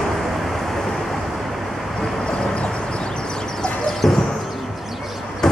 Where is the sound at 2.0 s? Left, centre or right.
Centre.